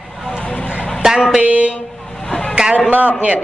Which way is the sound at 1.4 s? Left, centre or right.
Right.